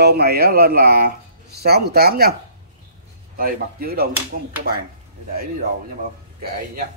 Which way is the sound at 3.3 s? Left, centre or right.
Right.